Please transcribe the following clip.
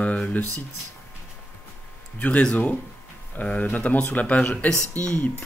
Le site du réseau, notamment sur la page si.